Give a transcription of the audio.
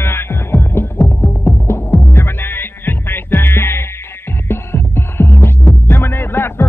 Lemonade is tasty. Lemonade lasts.